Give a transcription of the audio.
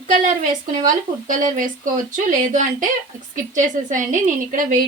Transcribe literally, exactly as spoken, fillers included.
Colour వేసుకునే వాళ్ళు food colour వేసుకోవచ్చు, లేదు అంటే స్కిప్ చేసేసేయండి. నేను ఇక్కడ.